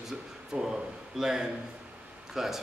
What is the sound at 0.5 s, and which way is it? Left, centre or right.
A man's voice, centre.